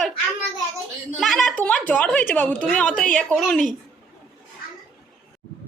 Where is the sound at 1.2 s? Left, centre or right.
Centre.